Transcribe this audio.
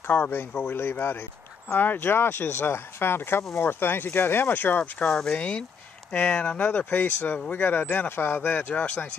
Carbine before we leave out here. All right, Josh has found a couple more things. He got him a Sharps carbine and another piece of, we got to identify that. Josh thinks